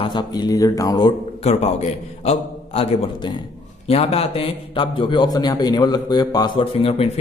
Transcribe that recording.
से आप easily download कर पाओगे। अब आगे बढ़ते हैं, यहाँ पे आते हैं तो आप जो भी ऑप्शन यहाँ पे इनेबल रखोगे, पासवर्ड, फिंगरप्रिंट।